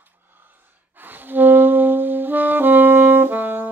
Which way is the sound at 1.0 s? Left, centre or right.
Right.